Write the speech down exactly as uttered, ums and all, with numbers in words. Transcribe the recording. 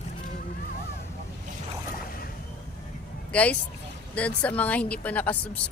Guys, dun sa mga hindi pa nakasubscribe,